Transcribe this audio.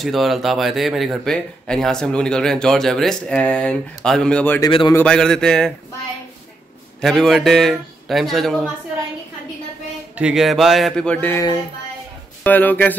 और अल्ताफ आए थे मेरे घर पे एंड यहाँ से हम लोग निकल रहे हैं जॉर्ज एवरेस्ट। एंड आज मम्मी का बर्थडे भी है तो मम्मी को बाय कर देते हैं। Happy birthday, time से आ जाऊँगा। ठीक है, bye, happy birthday. Hello, कैसे?